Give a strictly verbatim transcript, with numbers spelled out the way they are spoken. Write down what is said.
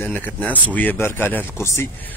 انك تنعس وهي باركه على هذا الكرسي.